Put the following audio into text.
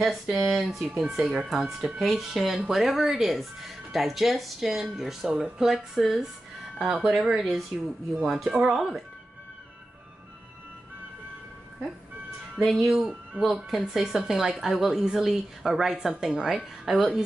Intestines, you can say your constipation, whatever it is, digestion, your solar plexus, whatever it is you want to, or all of it. Okay. Then you can say something like, I will easily, or write something, right? I will